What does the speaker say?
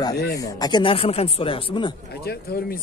Aka, narxini qancha so'rayapsiz buni? Aka, 4000.